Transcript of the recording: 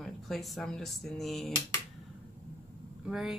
I'm going to place some just in the very